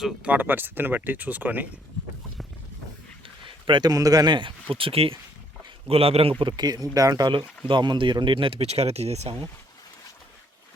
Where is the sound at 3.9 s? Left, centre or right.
Right.